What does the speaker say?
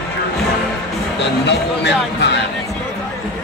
The Noble Mount Kyle.